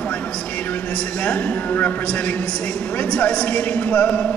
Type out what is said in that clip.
Final skater in this event, representing the St. Moritz Ice Skating Club,